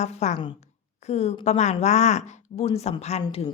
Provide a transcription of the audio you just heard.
รับฟัง คือประมาณว่าบุญสัมพันธ์ถึง